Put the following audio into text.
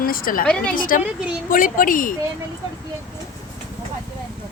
ഒന്നും ഇഷ്ടമല്ല. എനിക്കിഷ്ടം പുളിപ്പൊടി.